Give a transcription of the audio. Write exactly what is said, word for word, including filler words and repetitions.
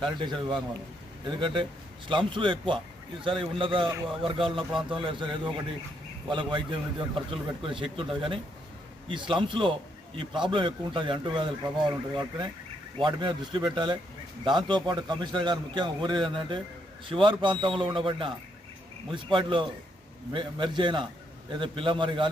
Sanitation విభాగం వాళ్ళు. ఎందుకంటే స్లమ్స్లో ఎక్కువ. సరే, ఉన్నత వర్గాలు ఉన్న ప్రాంతంలో సరే ఏదో ఒకటి వాళ్ళకు వైద్యం వైద్యం ఖర్చులు పెట్టుకునే శక్తి ఉంటుంది. కానీ ఈ స్లమ్స్లో ఈ ప్రాబ్లం ఎక్కువ ఉంటుంది, అంటువ్యాధుల ప్రభావాలు ఉంటుంది. కాబట్టి వాటి మీద దృష్టి పెట్టాలి. దాంతోపాటు కమిషనర్ గారు ముఖ్యంగా కోరేది ఏంటంటే, శివారు ప్రాంతంలో ఉండబడిన మున్సిపాలిటీలో మె మెర్జ్ అయిన లేదా పిల్లమరి కానీ.